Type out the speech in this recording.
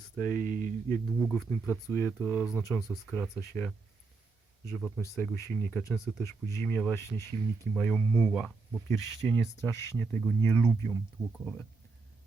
I jak długo w tym pracuje, to znacząco skraca się żywotność całego silnika. Często też po zimie właśnie silniki mają muła, bo pierścienie strasznie tego nie lubią tłokowe.